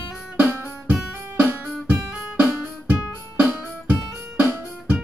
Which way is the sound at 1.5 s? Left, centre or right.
Right.